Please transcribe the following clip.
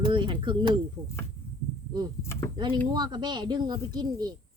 เลยหันครึ่งหนึ่งผู้ แล้วนี่งัวกับแม่ดึงเอาไปกินอีก.